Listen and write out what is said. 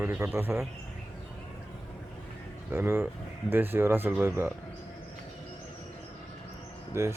করতেছে। হলো দেশীয় রাসেল ভাইপার।